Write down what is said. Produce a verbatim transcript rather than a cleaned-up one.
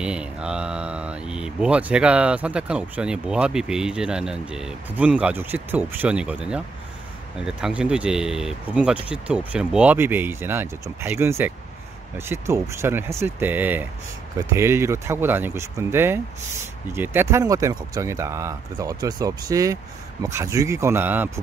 아, 이 모하 제가 선택한 옵션이 모하비 베이지라는 이제 부분 가죽 시트 옵션이거든요. 근데 당신도 이제 부분 가죽 시트 옵션 모하비 베이지나 이제 좀 밝은색 시트 옵션을 했을 때 그 데일리로 타고 다니고 싶은데 이게 때 타는 것 때문에 걱정이다. 그래서 어쩔 수 없이 뭐 가죽이거나.